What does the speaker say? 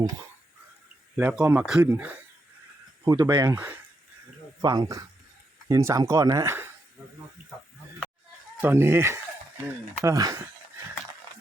แล้วก็มาขึ้น ภูตะแบง ฝั่ง หินสามก้อนนะฮะ ตอนนี้